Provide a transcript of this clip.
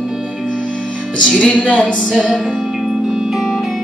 But you didn't answer.